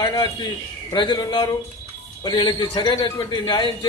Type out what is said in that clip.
Minority ప్రజలు ఉన్నారు. మరి వీళ్ళకి సరైనటువంటి న్యాయం.